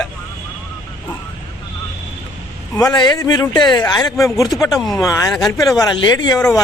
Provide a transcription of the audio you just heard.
మళ్ళీ ఏది మీరు ఉంటే ఆయనకు మేము గుర్తుపట్టం, ఆయన కనిపించలేదు. వాళ్ళ లేడీ ఎవరో.